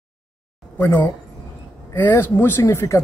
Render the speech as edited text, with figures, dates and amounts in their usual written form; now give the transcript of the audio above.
Bueno, es muy significativo.